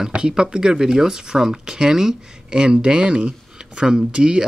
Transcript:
Keep up the good videos from Kenny and Danny from DLIC.